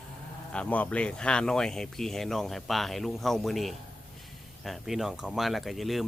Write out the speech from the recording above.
มอบเลขห้าน้อยให้พี่ให้น้องให้ป้าให้ลุงเฮามื้อนี้ พี่น้องเขามาแล้วก็อย่าลืม